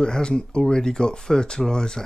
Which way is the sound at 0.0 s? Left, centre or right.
Centre.